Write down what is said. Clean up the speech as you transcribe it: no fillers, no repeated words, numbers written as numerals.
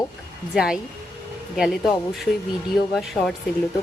যাই, গেলে তো অবশ্যই ভিডিও বা শর্টস এগুলো তো।